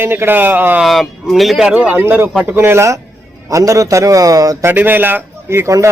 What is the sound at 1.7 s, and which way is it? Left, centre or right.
Speech, centre.